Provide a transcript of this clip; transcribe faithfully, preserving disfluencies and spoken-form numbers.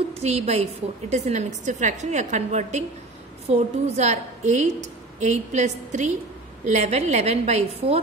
three by four. It is in a mixed fraction. We are converting. four twos are eight, eight plus three, eleven, eleven by four.